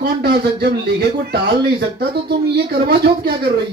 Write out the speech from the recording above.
कौन टाल सकता? जब लिखे को टाल नहीं सकता तो तुम ये करवा चौथ क्या कर रही?